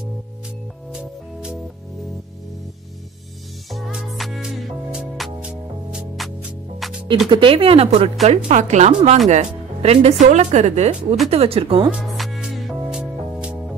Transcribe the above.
இதுக்கு தேவையான பொருட்கள் பார்க்கலாம் வாங்க. 2 சோளக்கருது உதுத்து வச்சிருக்கோம்.